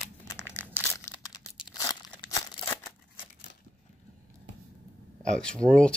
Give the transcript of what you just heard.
Alex Royalty.